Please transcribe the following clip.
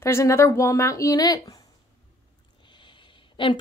There's another wall mount unit. And